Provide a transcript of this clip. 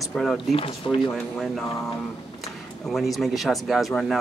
Spread out defense for you, and when he's making shots, the guys running out.